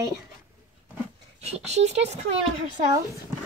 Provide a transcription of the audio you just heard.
She's just cleaning herself.